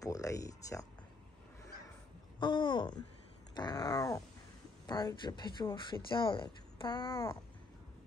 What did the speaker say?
补了一觉。哦，包包一直陪着我睡觉来着，包。